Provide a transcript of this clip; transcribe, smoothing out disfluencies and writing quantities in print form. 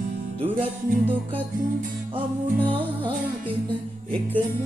දුරත් දුකත් අමුණාගෙන එකම.